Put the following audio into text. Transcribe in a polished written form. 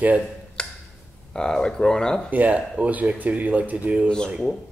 Kid. Like growing up? Yeah. What was your activity you like to do? Like School?